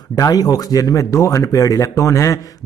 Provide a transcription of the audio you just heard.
Die oxygen में 2 unpaired electron हैं।